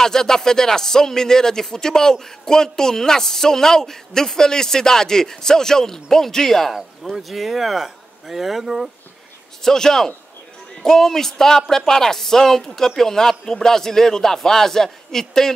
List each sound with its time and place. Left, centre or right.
0.0 s speech: centre
6.7 s speech: centre
9.6 s speech: centre